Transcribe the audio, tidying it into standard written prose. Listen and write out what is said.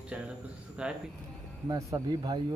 Channel को subscribe. मैं सभी भाइयों।